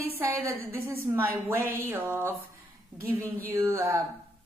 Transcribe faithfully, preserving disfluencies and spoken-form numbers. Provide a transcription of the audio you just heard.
Say that this is my way of giving you a